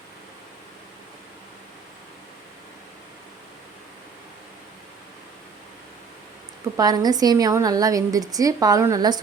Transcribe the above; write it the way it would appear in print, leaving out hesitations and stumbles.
இப்போ பாருங்கள், சேமியாவும் நல்லா வெந்துருச்சு, பாலும் நல்லா.